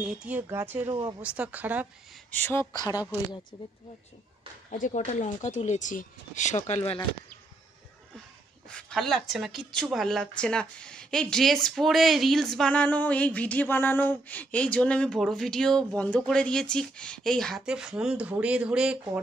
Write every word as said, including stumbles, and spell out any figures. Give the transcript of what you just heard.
নেতিয়ে গাছেরও অবস্থা খারাপ, সব খারাপ হয়ে যাচ্ছে, দেখতে পাচ্ছ? আজকে কটা লঙ্কা তুলেছি সকালবেলা। ভাল লাগছে না, কিচ্ছু ভাল লাগছে না। এই ড্রেস পরে রিলস বানানো, এই ভিডিও বানানো, এই জন্য আমি বড় ভিডিও বন্ধ করে দিয়েছি। এই হাতে ফোন ধরে ধরে করা।